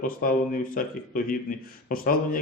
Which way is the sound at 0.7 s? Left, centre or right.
Left.